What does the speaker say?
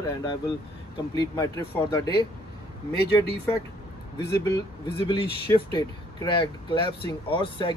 And I will complete my trip for the day. Major defect, visibly shifted, cracked, collapsing or sagging.